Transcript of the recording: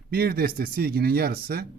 Bir deste silginin yarısı.